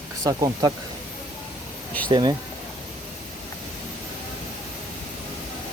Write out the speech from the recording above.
Kısa kontak işlemi.